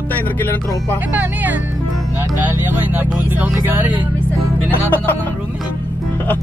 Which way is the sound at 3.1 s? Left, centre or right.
Centre.